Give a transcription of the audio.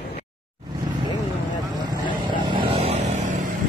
(no speech)